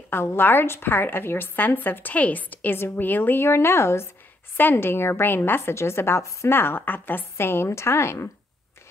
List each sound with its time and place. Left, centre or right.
0.1 s a woman's voice: left
4.6 s a woman's voice: left